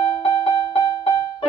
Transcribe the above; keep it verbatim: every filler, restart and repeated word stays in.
(no speech)